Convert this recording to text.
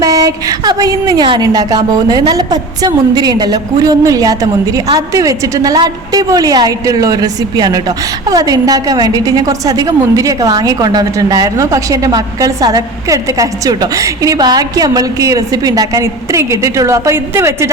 Back. അപ്പോൾ ഇന്ന് ഞാൻ ഉണ്ടാക്കാൻ പോകുന്നത് നല്ല പച്ച മുന്തിരി ഉണ്ടല്ലോ, കുരുവൊന്നും ഇല്ലാത്ത മുന്തിരി, അത് വെച്ചിട്ട് നല്ല അടിപൊളിയായിട്ടുള്ള ഒരു റെസിപ്പിയാണ് കേട്ടോ. അപ്പോൾ അത് ഉണ്ടാക്കാൻ വേണ്ടിയിട്ട് ഞാൻ കുറച്ചധികം മുന്തിരിയൊക്കെ വാങ്ങിക്കൊണ്ടുവന്നിട്ടുണ്ടായിരുന്നു. പക്ഷേ എന്റെ മക്കൾസ് അതൊക്കെ എടുത്ത് കഴിച്ചു കേട്ടോ. ഇനി ബാക്കി നമ്മൾക്ക് ഈ റെസിപ്പി ഉണ്ടാക്കാൻ ഇത്രയും കിട്ടിയിട്ടുള്ളൂ. അപ്പോൾ ഇത് വെച്ചിട്ട്